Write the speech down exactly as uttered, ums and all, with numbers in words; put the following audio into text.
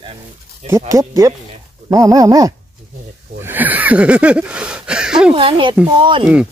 เก็บเก็บเก็บ มามามา มันเหมือนเห็ดโคน